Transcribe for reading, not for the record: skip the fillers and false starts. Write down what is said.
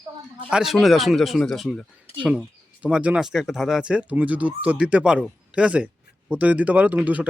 আরে শুনে যাও, শুনে যাও, শুনে যাও, শুনে যাও, শোনো, তোমার জন্য আজকে একটা ধাঁধা আছে, তুমি যদি উত্তর দিতে পারো, ঠিক আছে, উত্তর যদি দিতে পারো তুমি 200।